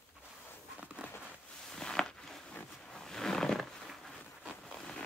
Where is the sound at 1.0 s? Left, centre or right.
Centre.